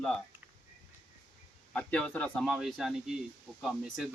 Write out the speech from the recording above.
అత్యవసర సమావేశానికి ఒక మెసేజ్.